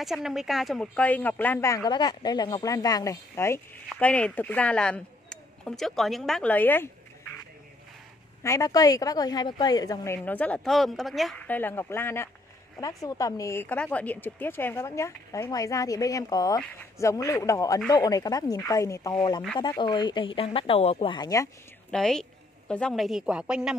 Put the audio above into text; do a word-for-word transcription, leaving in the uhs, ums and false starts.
Ba trăm năm mươi k cho một cây ngọc lan vàng các bác ạ. Đây là ngọc lan vàng này. Đấy, cây này thực ra là hôm trước có những bác lấy ấy, hai ba cây các bác ơi, hai ba cây. Dòng này nó rất là thơm các bác nhé. Đây là ngọc lan ạ. Các bác sưu tầm thì các bác gọi điện trực tiếp cho em các bác nhé. Đấy, ngoài ra thì bên em có giống lựu đỏ Ấn Độ này, các bác nhìn cây này to lắm các bác ơi. Đây đang bắt đầu quả nhá. Đấy, cái dòng này thì quả quanh năm.